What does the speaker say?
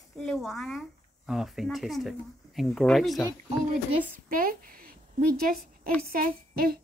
Luana. Oh, fantastic. And great stuff. We did all this bit. We just, it says, it.